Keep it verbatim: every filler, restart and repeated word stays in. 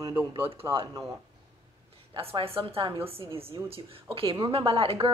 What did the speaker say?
Don't blood clot no. That's why sometimes you'll see these YouTube. Okay, remember like the girl.